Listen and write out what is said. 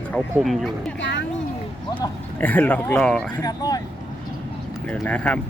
เขาคุมอยู่ หลอกล่อ เดี๋ยวนะครับ